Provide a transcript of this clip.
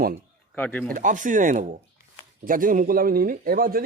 কাটিমন। এটা অফ সিজনে নেবো, যার জন্য মুকুল আমি নিইনি। এবার যদি